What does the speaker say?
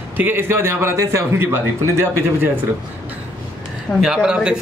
ठीक है, इसके बाद यहाँ पर आते हैं 7 की बारी। पुनीत जी आप पीछे पीछे हंस रहे हो। यहाँ पर आप देख।